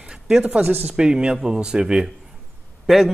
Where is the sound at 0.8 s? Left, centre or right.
Centre.